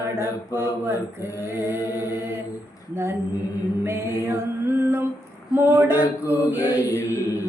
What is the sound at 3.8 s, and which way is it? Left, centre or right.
Music, right.